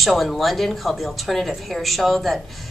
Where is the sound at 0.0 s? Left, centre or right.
Centre.